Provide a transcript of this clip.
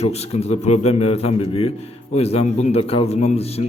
Çok sıkıntılı, problem yaratan bir büyü. O yüzden bunu da kaldırmamız için